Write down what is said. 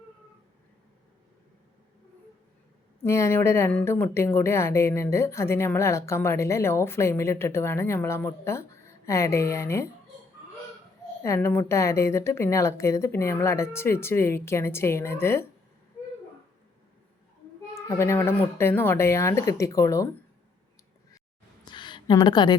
ഇനി ഞാനിവിടെ 2 മുട്ടയും കൂടി ആഡ് ചെയ്യുന്നുണ്ട്. അതിന് നമ്മൾ ഇളക്കാൻ പാടില്ല. ലോ ഫ്ലെയിമിലിട്ടിട്ട് വേണം നമ്മൾ ആ മുട്ട ആഡ് ചെയ്യാൻ. 2 മുട്ട ആഡ് ചെയ്തിട്ട് പിന്നെ ഇളക്കരുത്. പിന്നെ നമ്മൾ അടച്ച് വെച്ച് വേവിക്കുകയാണ് ചെയ്യണത്. അപ്പോൾ നമ്മുടെ മുട്ടയൊന്നും ഉടയാണ്ട് കിട്ടിക്കോളും. നമ്മുടെ കറി.